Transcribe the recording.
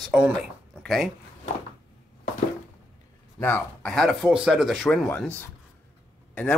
Only, okay? Now, I had a full set of the Schwinn ones, and then